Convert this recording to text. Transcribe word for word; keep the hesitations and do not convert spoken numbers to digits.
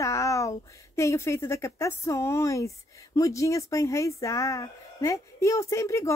Tenho feito decapitações, mudinhas para enraizar, né? E eu sempre gosto.